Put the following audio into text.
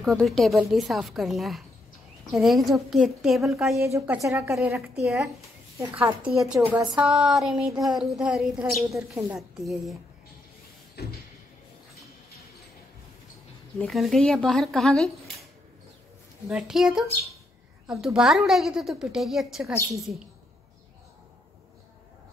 को भी टेबल भी साफ करना है। ये देख जो टेबल का ये जो कचरा करे रखती है, ये खाती है चोगा सारे में इधर उधर इधर उधर खिंडाती है। ये निकल गई है बाहर, कहाँ गई? बैठी है तो अब तू बाहर उड़ेगी तो तू पिटेगी अच्छे खासी सी।